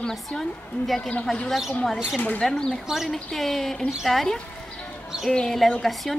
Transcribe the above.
Formación, ya que nos ayuda como a desenvolvernos mejor en esta área. La educación.